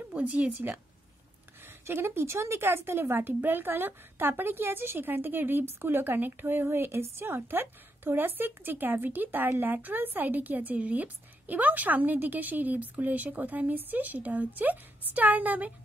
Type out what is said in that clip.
বুঝিয়েছিলাম। সেখানে পিছন দিকে আছে তাহলে ভার্টিব্রাল কলাম, তারপরে কি আছে, সেখান থেকে রিবস গুলো কানেক্ট হয়ে হয়ে এসছে, অর্থাৎ থোরাসিক যে ক্যাভিটি তার ল্যাটারাল সাইডে কি আছে রিবস, এবং সামনের দিকে সেই রিবস গুলো এসে কোথায় মিশছে, সেটা হচ্ছে স্টারনামে।